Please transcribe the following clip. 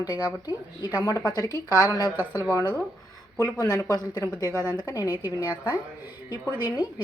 ఉంటాయి కాబట్టి ఈ టమాటా పచ్చడికి కారం లేకపోతే అస్సలు బాగుండదు. పులుపు ఉందనుకో అసలు తినబుద్ధి కాదు. అందుకని నేనైతే ఇవి వేస్తాను. ఇప్పుడు దీన్ని.